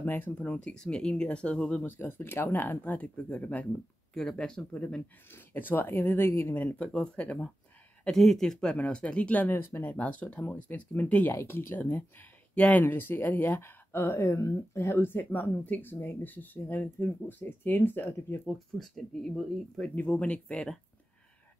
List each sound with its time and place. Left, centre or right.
0.0 s speech: left
1.9 s speech: left
4.1 s speech: centre
5.3 s speech: left
6.8 s speech: centre
8.2 s speech: centre; by 11.3 s left
11.3 s speech: left
18.5 s speech: centre
20.0 s speech: centre